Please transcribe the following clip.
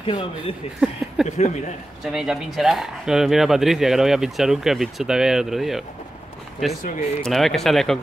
Que no me apetece. Prefiero mirar. Se me ya pinchará. No, mira a Patricia, que no voy a pinchar nunca, pinchó también el otro día. Por eso que Una vez que sales con